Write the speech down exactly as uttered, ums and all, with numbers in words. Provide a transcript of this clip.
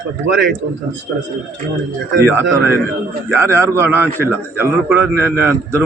ದುಬಾರಿ ಆಯಿತು ಅಂತ ಅನಿಸ್ತಾರೆ ಸರ್ ಚುನಾವಣೆಯಲ್ಲಿ. ಈ ಆ ಥರ ಏನಿಲ್ಲ, ಯಾರು ಯಾರಿಗೂ ಹಣ ಹಂಚಿಲ್ಲ. ಎಲ್ಲರೂ ಕೂಡ ನೆ- ನೆ- ಧರ್ಮ.